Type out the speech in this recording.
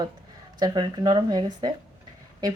যার কারণে একটু নরম হয়ে গেছে। এই।